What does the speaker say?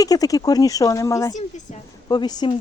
Скільки такі корнішони маленькі? 80. По 80.